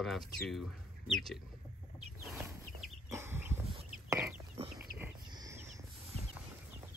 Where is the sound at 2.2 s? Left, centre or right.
Centre.